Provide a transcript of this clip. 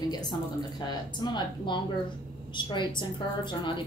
Get some of them to cut. Some of my longer straights and curves are not even.